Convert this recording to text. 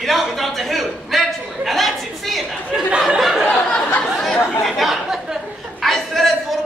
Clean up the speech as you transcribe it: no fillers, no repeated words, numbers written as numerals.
You don't? You throw it to who? Naturally. Now that's it. See it now. You did not. I said I thought.